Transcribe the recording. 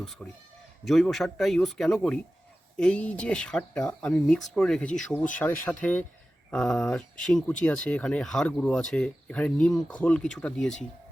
করি। জৈব সারটা ইউজ কেন করি? এই যে সারটা আমি মিক্স করে রেখেছি সবুজ সারের সাথে, শিংকুচি আছে, এখানে হাড় গুঁড়ো আছে, এখানে নিম খোল কিছুটা দিয়েছি।